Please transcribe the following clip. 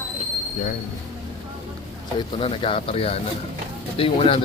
Yan. So ito na, nagkakatarya na. Ito yung 100.